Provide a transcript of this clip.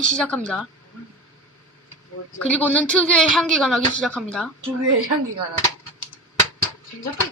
시작합니다. 그리고는 특유의 향기가 나기 시작합니다. 특유의 향기가 나.